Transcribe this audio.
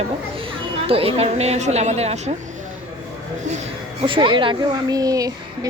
তো এই কারণে আসলে আমাদের আসা। অবশ্য এর আগেও আমি।